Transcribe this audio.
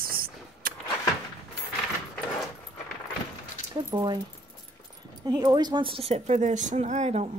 Good boy. And he always wants to sit for this, and I don't